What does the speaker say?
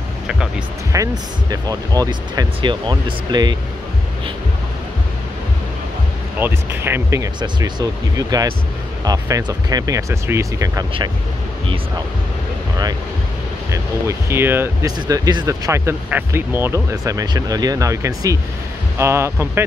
Check out these tents. They've all these tents here on display. All these camping accessories. So if you guys are fans of camping accessories, you can come check these out. All right. And over here, this is the Triton Athlete model, as I mentioned earlier. Now you can see, compared